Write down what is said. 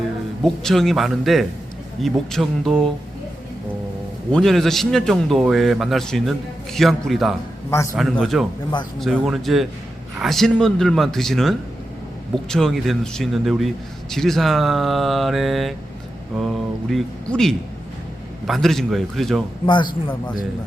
목청이 많은데 이 목청도 5년에서 10년 정도에 만날 수 있는 귀한 꿀이다. 맞습니다. 라는 거죠. 네, 맞습니다. 그래서 이거는 이제 아시는 분들만 드시는 목청이 될 수 있는데 우리 지리산에 우리 꿀이 만들어진 거예요. 그러죠? 맞습니다. 맞습니다. 네.